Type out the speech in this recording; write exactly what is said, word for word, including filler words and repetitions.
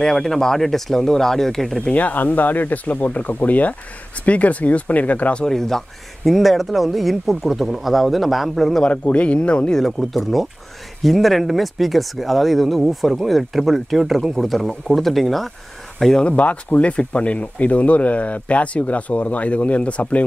நிறையா வாட்டி நம்ம ஆடியோ டெஸ்ட்டில் வந்து ஒரு ஆடியோ கேட்டிருப்பீங்க. அந்த ஆடியோ டெஸ்ட்டில் போட்டிருக்கக்கூடிய ஸ்பீக்கர்ஸ்க்கு யூஸ் பண்ணியிருக்க கிராஸ் ஓவர் இதுதான். இந்த இடத்துல வந்து இன்புட் கொடுத்துக்கணும். அதாவது நம்ம ஆம்ப்லேருந்து வரக்கூடிய இன்னை வந்து இதில் கொடுத்துடணும். இந்த ரெண்டுமே ஸ்பீக்கர்ஸுக்கு, அதாவது இது வந்து ஊஃபருக்கும் இது ட்ரிபிள் டியூட்டருக்கும் கொடுத்துடணும். கொடுத்துட்டிங்கன்னா இதை வந்து பாக்ஸ்குள்ளே ஃபிட் பண்ணிடணும். இது வந்து ஒரு passive cross over தான். இதுக்கு வந்து எந்த சப்ளையும்